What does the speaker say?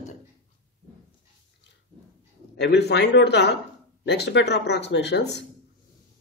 I will find out the next better approximations.